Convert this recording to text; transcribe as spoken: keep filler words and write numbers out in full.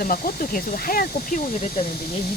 막 꽃도 계속 하얀 꽃 피고 그랬다는데 얘.